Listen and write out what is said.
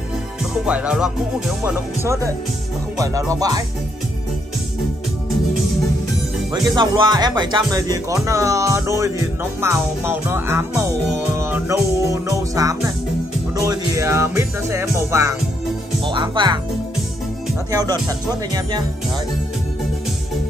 Nó không phải là loa cũ, nếu mà nó không sớt đấy, nó không phải là loa bãi. Với cái dòng loa S700 này thì có đôi thì nó màu nó ám màu nâu nâu xám này, có đôi thì mid nó sẽ màu vàng, màu ám vàng. Nó theo đợt sản xuất anh em nhé. Đấy.